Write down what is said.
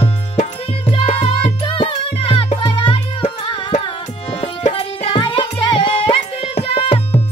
दिल जो टूटा तो अरमां बिखर जाएंगे, दिल जो।